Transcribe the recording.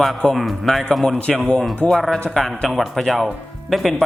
วาคม นายกมลเชียงวงศ์ผู้ว่าราชการจังหวัดพะเยา ได้เป็น